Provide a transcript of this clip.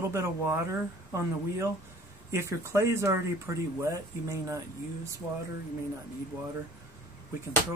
Little bit of water on the wheel. If your clay is already pretty wet, you may not use water, you may not need water. We can throw